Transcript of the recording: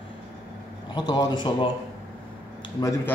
هنحط مع بعض ان شاء الله المقادير.